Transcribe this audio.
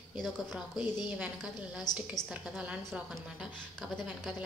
ఇది ఒక ఫ్రాక్. ఇది వెనకాతల ఎలాస్టిక్ ఇస్తారు కదా, అలాంటి ఫ్రాక్ అనమాట. కాకపోతే వెనకాతల.